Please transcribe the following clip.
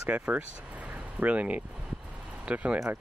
Guy first. Really neat. Definitely high.